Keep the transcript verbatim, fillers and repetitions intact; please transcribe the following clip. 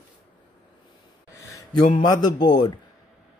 Your motherboard.